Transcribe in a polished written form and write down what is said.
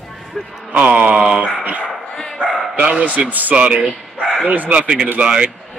Aww, that wasn't subtle. There was nothing in his eye.